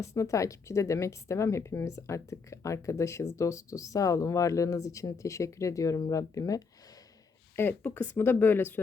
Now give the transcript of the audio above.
Aslında takipçi de demek istemem. Hepimiz artık arkadaşız, dostuz. Sağ olun, varlığınız için teşekkür ediyorum Rabbime. Evet, bu kısmı da böyle.